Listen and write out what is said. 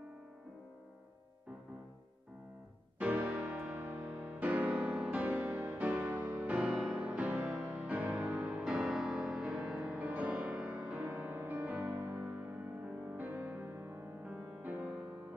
(no speech)